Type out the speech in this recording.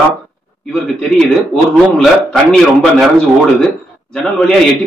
இவருக்கு தெரியுது, ஒரு ரூம்ல தண்ணி ரொம்ப நிறைஞ்சு ஓடுது. ஜன்னல் வழியா எட்டி